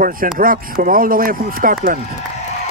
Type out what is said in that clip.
St. Roch's from all the way from Scotland.